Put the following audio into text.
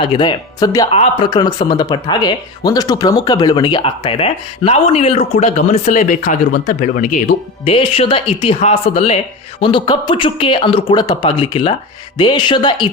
ಆಗಿದೆ. ಸದ್ಯ ಆ ಪ್ರಕರಣಕ್ಕೆ ಸಂಬಂಧಪಟ್ಟ ಹಾಗೆ ಒಂದಷ್ಟು ಪ್ರಮುಖ ಬೆಳವಣಿಗೆ ಆಗ್ತಾ ಇದೆ. ನಾವು ನೀವೆಲ್ಲರೂ ಕೂಡ ಗಮನಿಸಲೇಬೇಕಾಗಿರುವಂಥ ಬೆಳವಣಿಗೆ ಇದು. ದೇಶದ ಇತಿಹಾಸದಲ್ಲೇ ಒಂದು ಕಪ್ಪು ಚುಕ್ಕೆ ಅಂದ್ರೂ ಕೂಡ ತಪ್ಪಾಗ್ಲಿಕ್ಕಿಲ್ಲ. ದೇಶದ